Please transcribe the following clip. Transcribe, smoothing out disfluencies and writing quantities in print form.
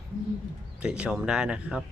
ติชมได้นะครับ